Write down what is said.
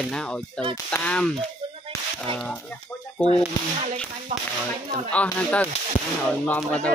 ណាឲ្យទៅតាមគោមទាំងអស់ហ្នឹងទៅឲ្យនាំទៅ។